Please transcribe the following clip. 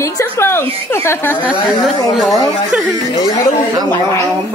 Diễn xuất luôn. Diễn xuất luôn nữa. Vậy mới đúng. Không.